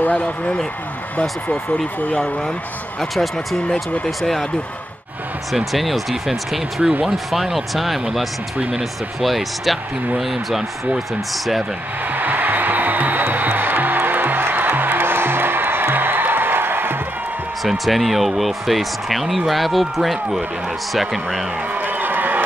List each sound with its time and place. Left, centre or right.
0.0 s speech: left
2.0 s speech: left
3.6 s speech: left
4.2 s speech: centre
5.5 s speech: centre
12.1 s music: right
17.6 s speech: centre
21.7 s a sound: right